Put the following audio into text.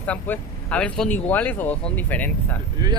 Están pues, a ver, ¿son iguales o son diferentes? Yo ya